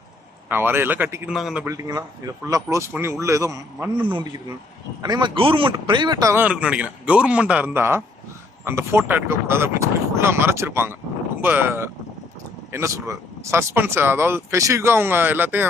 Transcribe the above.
நான் வரையில கட்டிக்கிட்டு இருந்தாங்க அந்த பில்டிங்லாம். இதை ஃபுல்லாக க்ளோஸ் பண்ணி உள்ளே ஏதோ மண்ணு நோண்டிக்கிட்டு இருக்காங்க. அதே மாதிரி கவர்மெண்ட் ப்ரைவேட்டாக தான் இருக்குன்னு நினைக்கிறேன். கவர்மெண்ட்டாக இருந்தால் அந்த ஃபோட்டோ எடுக்கக்கூடாது அப்படின்னு சொல்லி ஃபுல்லாக மறைச்சிருப்பாங்க. ரொம்ப என்ன சொல்கிறது, சஸ்பென்ஸ், அதாவது ஸ்பெசிஃபிக்காக அவங்க எல்லாத்தையும்.